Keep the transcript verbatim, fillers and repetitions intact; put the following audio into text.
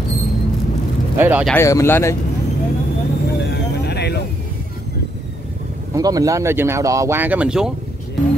Ê, đò chạy rồi mình lên đi. Mình ở đây luôn. Không có mình lên đây, chừng nào đò qua cái mình xuống.